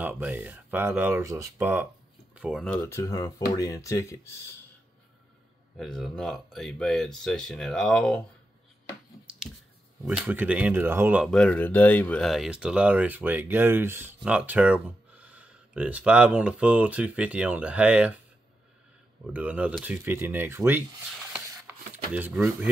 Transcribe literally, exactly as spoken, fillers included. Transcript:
Not bad. Five dollars a spot for another two hundred forty in tickets. That is not a bad session at all. Wish we could have ended a whole lot better today, but hey, it's the lottery, it's the way it goes. Not terrible. But it's five on the full, two fifty on the half. We'll do another two fifty next week. This group here.